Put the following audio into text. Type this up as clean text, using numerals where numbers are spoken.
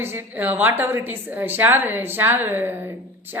Whatever it is, share.